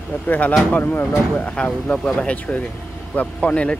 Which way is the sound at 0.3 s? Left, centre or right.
Left.